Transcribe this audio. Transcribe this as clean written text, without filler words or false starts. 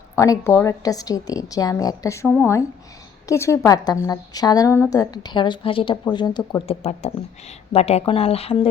অনেক বড় একটা স্মৃতি যে আমি একটা সময় কিছুই পারতাম না, সাধারণত একটা ঢেঁড়স ভাজিটা পর্যন্ত করতে পারতাম না, বাট এখন।